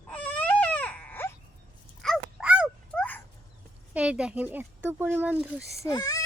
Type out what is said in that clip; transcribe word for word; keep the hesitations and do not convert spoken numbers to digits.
এই দেখেন এত পরিমাণ ধরছে।